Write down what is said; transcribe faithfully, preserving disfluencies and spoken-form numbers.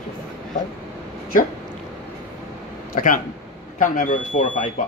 Five? Sure. I can't can't remember if it was four or five, but.